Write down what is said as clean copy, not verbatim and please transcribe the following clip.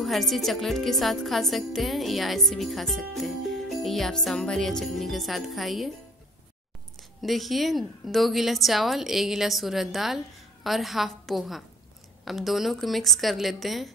Harshi chocolate के साथ खा सकते हैं या ऐसे भी खा सकते हैं। ये आप सांभर या चटनी के साथ खाइए। देखिए 2 गिलास चावल, 1 गिलास उड़द दाल और हाफ पोहा। अब दोनों को मिक्स कर लेते हैं।